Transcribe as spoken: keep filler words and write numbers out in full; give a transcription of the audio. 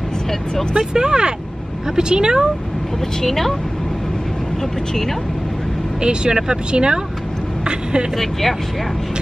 What's that? Puppuccino? Puppuccino? Puppuccino? Ace, you want a puppuccino? It's like, yes, yes.